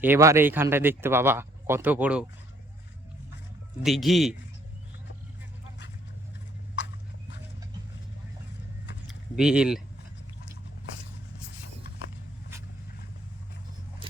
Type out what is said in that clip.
এবার এইখানটায় দেখতে পাবা কত বড় দিঘি, বিল।